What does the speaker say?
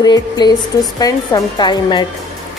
Great place to spend some time at.